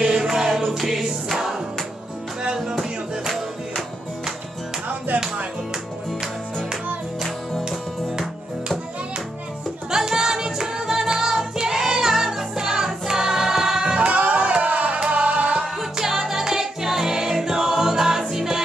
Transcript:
È lu fissa. Bello mio, tesoro mio. Ma unni è Michael? Ballanu i giuvanotti e la maestranza. Cucchiata vecchia e nova si